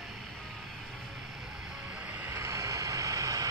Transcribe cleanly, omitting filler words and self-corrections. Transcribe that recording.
(no speech)